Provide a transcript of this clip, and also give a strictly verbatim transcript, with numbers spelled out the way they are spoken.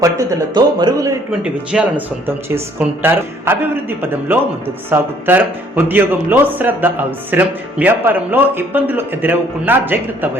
పట్టుదలతో మరువలేనటువంటి విజయాలను సొంతం చేసుకుంటారు. అభివృద్ధి పదంలో ముందుకు సాగుతారు. ఉద్యోగంలో శ్రద్ధ అవసరం. వ్యాపారంలో ఇబ్బందులు ఎదురవకుండా జాగ్రత్త.